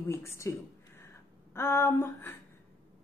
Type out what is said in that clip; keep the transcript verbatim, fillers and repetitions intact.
Weeks too. Um,